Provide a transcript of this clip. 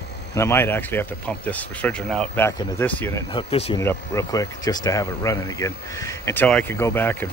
And I might actually have to pump this refrigerant out back into this unit and hook this unit up real quick just to have it running again until I can go back and